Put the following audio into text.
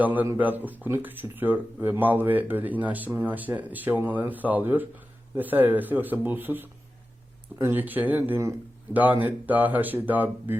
Canlıların biraz ufkunu küçültüyor ve mal ve böyle inançlı inançlı şey olmalarını sağlıyor vesaire vesaire. Yoksa bu husus önceki şeylerin daha net, daha her şey daha büyük.